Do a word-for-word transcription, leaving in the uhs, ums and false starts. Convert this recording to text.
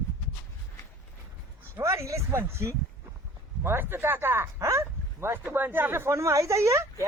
શું રીલ્સ બનશી? મસ્ત કાકા. હા. મસ્ત બનશે. તે આપણે ફોનમાં આવી જઈએ.